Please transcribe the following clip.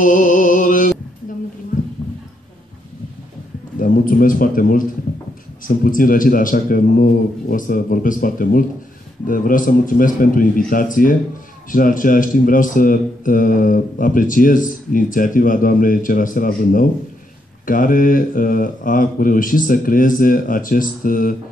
Domnul primar. Da, mulțumesc foarte mult. Sunt puțin răcit, așa că nu o să vorbesc foarte mult. Vreau să mulțumesc pentru invitație și în același timp vreau să apreciez inițiativa doamnei Cerasela Vânău, care a reușit să creeze acest